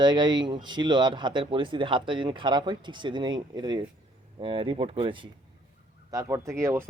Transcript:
জায়গায় ছিল। আর হাতের পরিস্থিতি, হাতটা যেদিন খারাপ হয় ঠিক সেদিনই এটা রিপোর্ট করেছি, তারপর থেকেই অবস্থা।